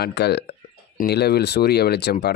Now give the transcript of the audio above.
நாட்கள் நிலவில் சூரிய வெளிச்சம் பட.